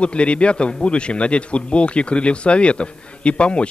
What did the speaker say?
Могут ли ребята в будущем надеть футболки «Крыльев Советов» и помочь?